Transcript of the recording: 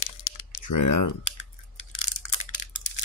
Try it out.